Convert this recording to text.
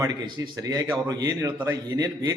ಮಾಡಿಕೇಸಿ ಸರಿಯಾಗಿ ಅವರು ಏನು ಹೇಳ್ತಾರೆ, ಏನೇನು ಬೇಕು.